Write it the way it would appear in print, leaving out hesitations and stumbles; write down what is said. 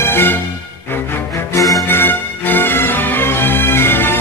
(no speech)